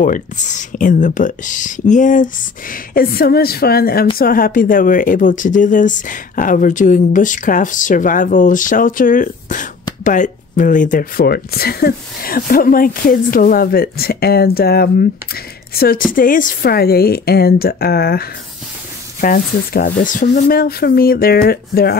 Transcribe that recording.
Forts in the bush. Yes, it's so much fun. I'm so happy that we're able to do this. We're doing bushcraft survival shelter, but really they're forts. But my kids love it. And so today is Friday, and Francis got this from the mail for me. There